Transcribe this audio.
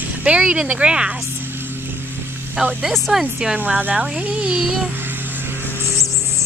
Buried in the grass. Oh, this one's doing well though. Hey.